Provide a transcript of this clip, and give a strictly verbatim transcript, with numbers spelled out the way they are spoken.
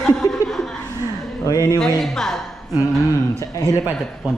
Oh, anyway. Helipad. Mm-hmm. Sa helipad, punta.